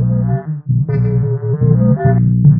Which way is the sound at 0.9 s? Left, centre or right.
Centre.